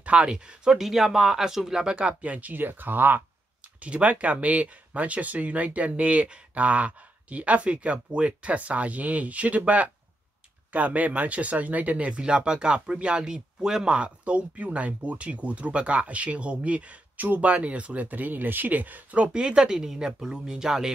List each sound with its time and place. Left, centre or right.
0.0 s speech: right
2.5 s speech: right
3.8 s speech: right
13.9 s speech: right
19.2 s speech: centre